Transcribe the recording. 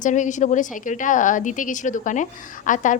হয়ে গেছিলো বলে সাইকেলটা দিতে গেছিলো দোকানে। আর তার।